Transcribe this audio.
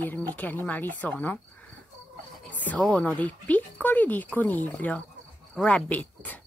Dirmi che animali sono? Sono dei piccoli di coniglio. Rabbit.